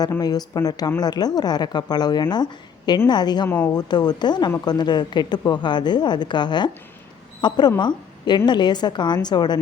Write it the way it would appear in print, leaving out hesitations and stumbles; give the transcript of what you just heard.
நம்ம யூஸ் பண்ணுற டம்ளரில் ஒரு அரை கப் அளவு. ஏன்னா எண்ணெய் அதிகமாக ஊற்ற ஊற்ற நமக்கு வந்துட்டு கெட்டு போகாது, அதுக்காக. அப்புறமா எண்ணெய் லேசாக காஞ்ச உடனே.